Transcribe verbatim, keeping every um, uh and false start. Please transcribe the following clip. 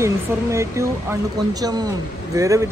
Informative and కొంచెం వేరే.